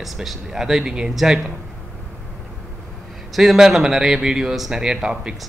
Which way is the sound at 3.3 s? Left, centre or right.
Centre.